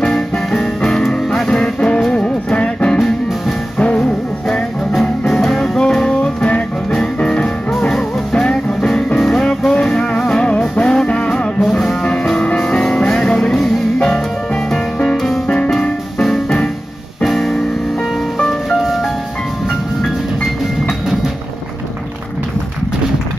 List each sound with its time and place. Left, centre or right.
0.0 s music: centre
5.2 s music: centre
17.2 s piano: centre
18.4 s music: centre